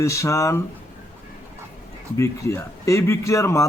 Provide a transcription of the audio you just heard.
বিক্রিয়া। এই বিক্রিয়ার।